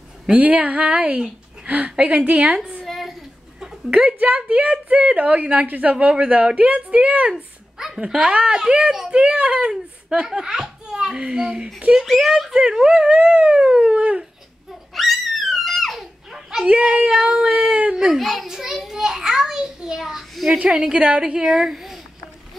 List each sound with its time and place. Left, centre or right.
0.3 s a woman's voice: right
2.8 s a sound: centre
3.9 s a woman's voice: right
7.3 s a sound: centre
8.0 s a woman's voice: centre
12.1 s speech: centre
12.5 s a woman's voice: centre
15.0 s a sound: centre
16.6 s a woman's voice: right
17.1 s a woman's voice: centre
17.5 s a woman's voice: right
17.9 s a woman's voice: centre